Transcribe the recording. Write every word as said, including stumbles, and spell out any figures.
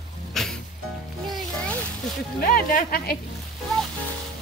No, no. No, no.